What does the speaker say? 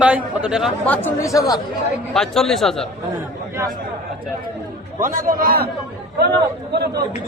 ভাই, কত টাকা? 45,000। 45,000। আচ্ছা।